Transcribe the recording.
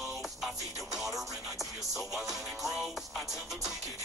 I feed it water and ideas, so I let it grow. I tell them take it.